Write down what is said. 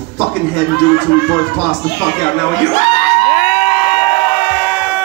Fucking head and do it till we both pass the fuck out. Now, are you ready?